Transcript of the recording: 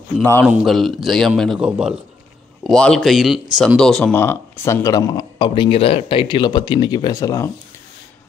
நான் உங்கள் ஜெயம் வேணுகோபால். வாழ்க்கையில் சந்தோஷமா சங்கடமா அப்படிங்கிற டைட்டிலை பற்றி இன்றைக்கி பேசலாம்.